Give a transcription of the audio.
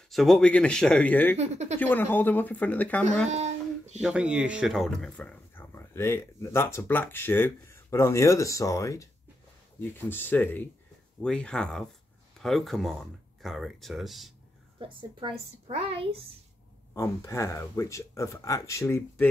So what we're going to show you, do you want to hold them up in front of the camera? I think you should hold them in front of the camera. That's a black shoe, but on the other side, you can see we have Pokemon characters. But surprise, surprise. On pair, which have actually